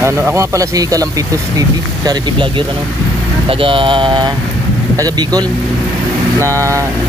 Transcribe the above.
Ano, ako nga pala si Kalampitus TV, charity vlogger, ano, taga Bicol na.